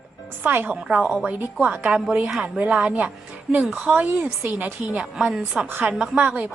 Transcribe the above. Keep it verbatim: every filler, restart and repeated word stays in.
ใส่ของเราเอาไว้ดีกว่าการบริหารเวลาเนี่ยหนึ่งข้อ ยี่สิบสี่ นาทีเนี่ยมันสำคัญมากๆเลย